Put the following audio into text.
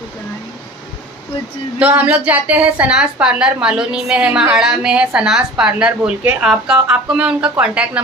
तो हम लोग जाते हैं सनास पार्लर, मालोनी में है, महाड़ा में है सनास पार्लर बोल के। आपको मैं उनका कॉन्टैक्ट।